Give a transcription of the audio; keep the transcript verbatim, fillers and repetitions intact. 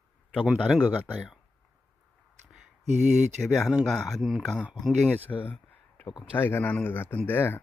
조금 다른 것 같아요. 이 재배하는 환경에서 조금 차이가 나는 것 같은데.